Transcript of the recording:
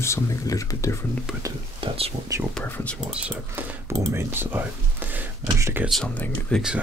Something a little bit different, but that's what your preference was. So, by all means, I managed to get something exactly.